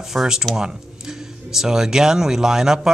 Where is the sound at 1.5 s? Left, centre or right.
Centre.